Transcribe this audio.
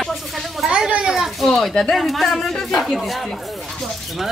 ওই দাদা, আমরা তো শিখিয়ে দিচ্ছি।